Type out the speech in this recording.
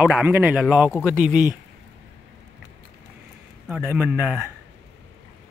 Bảo đảm cái này là lo của cái tivi. Đó, để mình.